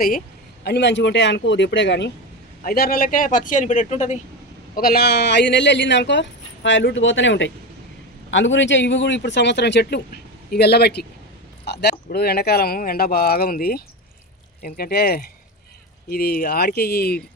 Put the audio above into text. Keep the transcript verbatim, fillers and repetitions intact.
అన్నీ మంచిగా ఉంటాయి అనుకోవద్దు ఎప్పుడే కానీ. ఐదారు నెలలకే పత్తి చేను ఇప్పుడు ఎట్టుంటుంది? ఒక నా ఐదు నెలలు వెళ్ళింది అనుకో, లూట్లు పోతూనే ఉంటాయి. అందు గురించి ఇవి కూడా ఇప్పుడు సంవత్సరం చెట్లు ఇవి వెళ్ళబట్టి. ఇప్పుడు ఎండాకాలం, ఎండ బాగా ఉంది. ఎందుకంటే ఇది ఆడికి ఈ.